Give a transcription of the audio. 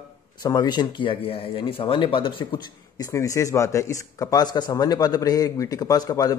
समावेशन किया गया है, यानी सामान्य पादप से कुछ इसमें विशेष बात है। इस कपास का सामान्य पादप रहे, एक बीटी कपास का पादप।